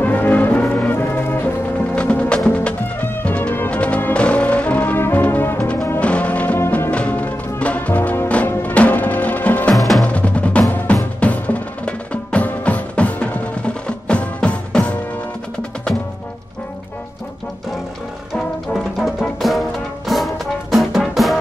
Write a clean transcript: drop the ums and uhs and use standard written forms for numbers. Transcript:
(no speech)